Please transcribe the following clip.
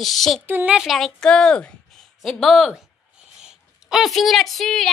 Tout neuf, les haricots. C'est beau. On finit là-dessus.